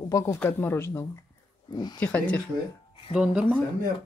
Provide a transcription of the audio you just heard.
Упаковка от мороженого. Тихо, тихо. Dondurma. Sen mi yaptın?